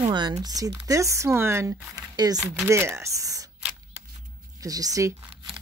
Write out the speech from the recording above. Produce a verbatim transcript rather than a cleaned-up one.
One, see, this one is this. Because you see,